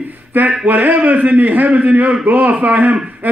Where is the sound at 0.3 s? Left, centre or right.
Right.